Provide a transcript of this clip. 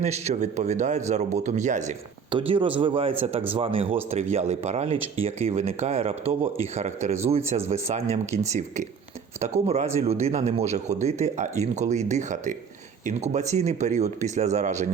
Що відповідають за роботу м'язів. Тоді розвивається так званий гострий в'ялий параліч, який виникає раптово і характеризується звисанням кінцівки. В такому разі людина не може ходити, а інколи й дихати. Інкубаційний період після зараження.